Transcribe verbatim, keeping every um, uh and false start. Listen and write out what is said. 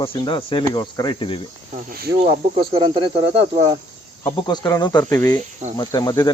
ಇಂದ ಸೇಲಿಗೋಸ್ಕರ ಇಟ್ಟಿದ್ದೀವಿ. ಹಾಂ ಹಾಂ ನೀವು ಹಬ್ಬಕ್ಕೋಸ್ಕರ ಅಂತಲೇ ತರೋದಾ ಅಥವಾ? ಹಬ್ಬಕ್ಕೋಸ್ಕರನೂ ತರ್ತೀವಿ, ಮತ್ತೆ ಮಧ್ಯದಲ್ಲಿ.